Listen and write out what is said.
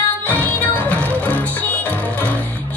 ꯂꯩꯅꯨꯡꯁꯤ꯫